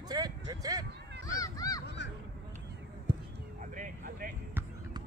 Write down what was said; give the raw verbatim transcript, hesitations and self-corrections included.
That's it. That's it. Andre, Andre.